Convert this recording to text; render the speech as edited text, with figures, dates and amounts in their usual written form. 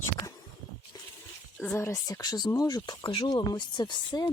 Зараз, якщо зможу, покажу вам ось це все.